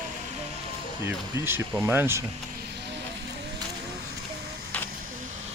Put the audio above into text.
І більші, поменше.